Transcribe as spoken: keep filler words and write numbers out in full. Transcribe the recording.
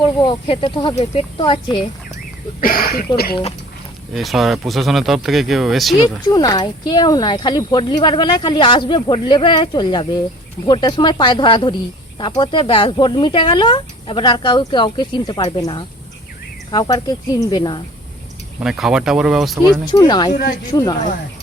করবো, খেতে তো হবে, পেট তো আছে, কি করবো? এই স- প্রশাসনের তরফ থেকে কেউ এসেছিল তো? কিচ্ছু নাই, কেউ নাই। খালি ভোট লিবার বেলায় খালি আসবে, ভোট নেবে, চলে যাবে। ভোটের সময় পায়ে ধরাধরি, তারপর তো ব্যাস ভোট মিটে গেল, এবার আর কাউ কাউকে চিনতে পারবে না, কাউকারকে চিনবে না। মানে খাবার টাবারও ব্যবস্থা করেনি? কিচ্ছু নাই, কিচ্ছু নাই।